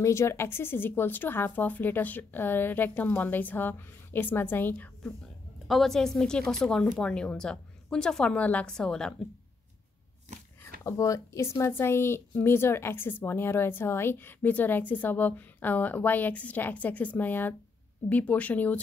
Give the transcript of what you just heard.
Major axis is equals to half of latus rectum भन्दैछ। यसमा चाहिँ अब चाहिँ यसमा के कसो गर्नुपर्ने हुन्छ, कुन चाहिँ फर्मुला लाग्छ होला? अब यसमा चाहिँ मेजर एक्सिस भने रहेछ है। मेजर एक्सिस अब why axis र एक्स एक्सिसमा यहाँ be portion यो।